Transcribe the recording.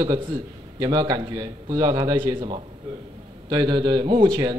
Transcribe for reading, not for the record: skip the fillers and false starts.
这个字有没有感觉？不知道他在写什么？对对对，目前。